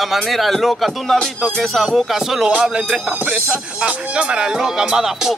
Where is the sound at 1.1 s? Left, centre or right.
Centre.